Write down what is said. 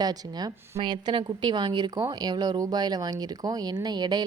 விட்டாச்சுங்க. நம்ம எத்தனை குட்டி வாங்கியிருக்கோம், எவ்வளோ ரூபாயில் வாங்கியிருக்கோம், என்ன எடையில.